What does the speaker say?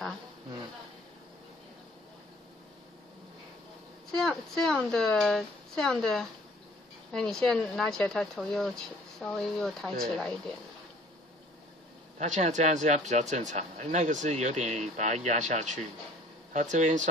啊。嗯。这样的，那你现在拿起来，它头又起，稍微又抬起来一点。它现在这样是要比较正常，那个是有点把它压下去，它这边。